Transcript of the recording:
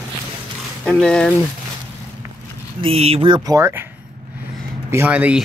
And then the rear part behind the